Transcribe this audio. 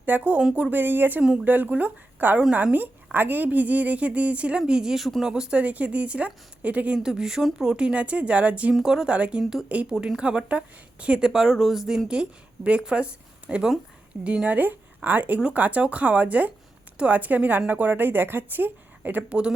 দেখো অঙ্কুর বেরিয়ে গেছে মুগ ডালগুলো, কারণ আমি আগেই ভিজিয়ে রেখে দিয়েছিলাম, ভিজিয়ে শুকনো অবস্থায় রেখে দিয়েছিলাম। এটা কিন্তু ভীষণ প্রোটিন আছে, যারা জিম করো তারা কিন্তু এই প্রোটিন খাবারটা খেতে পারো রোজ দিনকেই ব্রেকফাস্ট এবং ডিনারে। আর এগুলো কাঁচাও খাওয়া যায়। তো আজকে আমি রান্না করাটাই দেখাচ্ছি। এটা প্রথমে।